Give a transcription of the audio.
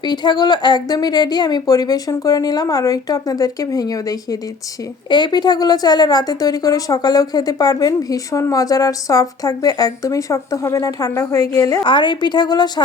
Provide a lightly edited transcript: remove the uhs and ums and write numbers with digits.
পিঠাগুলো একদমই রেডি, আমি পরিবেশন করে নিলাম। আরও একটু আপনাদেরকে ভেঙেও দেখিয়ে দিচ্ছি। এই পিঠাগুলো চাইলে রাতে তৈরি করে সকালেও খেতে পারবেন, ভীষণ মজার আর সফট থাকবে, একদমই শক্ত হবে না ঠান্ডা হয়ে গেলে। আর এই পিঠাগুলো